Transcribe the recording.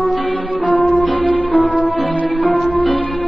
(no speech)